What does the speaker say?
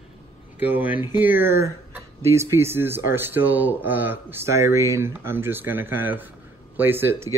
Go in here. These pieces are still styrene. I'm just gonna kind of place it together.